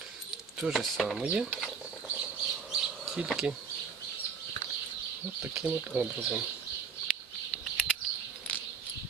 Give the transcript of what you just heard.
То же самое, тільки от таким от образом.